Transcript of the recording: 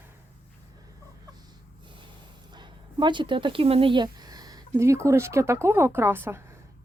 Бачите, отакі в мене є дві курочки такого окраса.